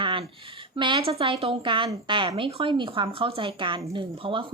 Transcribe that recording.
แม้จะใจตรงกันแต่ไม่ค่อยมีความเข้าใจกันหนึ่งเพราะว่า